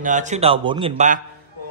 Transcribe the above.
Chiếc đầu 4.300.